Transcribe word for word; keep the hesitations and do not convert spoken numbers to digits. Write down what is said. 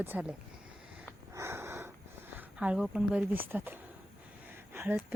झाले. आळवं पण बरी दिसतात, हळद पण.